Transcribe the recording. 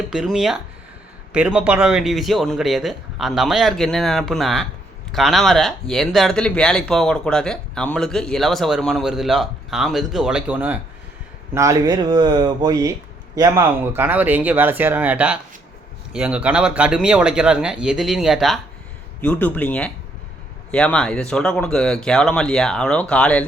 பெருமையாக பெருமைப்பட வேண்டிய விஷயம் ஒன்றும் கிடையாது. அந்த அம்மையாருக்கு என்ன நினப்புன்னா, கணவரை எந்த இடத்துலையும் வேலைக்கு போக விடக்கூடாது, நம்மளுக்கு இலவச வருமானம் வருதுல்ல, நாம் எதுக்கு உழைக்கணும். 4 பேர் போய் ஏம்மா உங்கள் கணவர் எங்கே வேலை செய்கிறான்னு கேட்டால், எங்கள் கணவர் கடுமையாக உழைக்கிறாருங்க. எதுலேன்னு கேட்டால் யூடியூப்லேங்க. ஏம்மா இதை சொல்கிறக்கு உனக்கு கேவலமாக இல்லையா? அவ்வளோ காலையிலேருந்து.